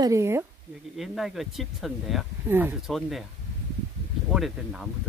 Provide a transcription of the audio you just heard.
자리예요? 여기 옛날 그 집터인데요. 네. 아주 좋네요. 오래된 나무들.